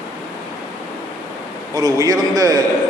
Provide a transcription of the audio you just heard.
ஒரு உயர்ந்த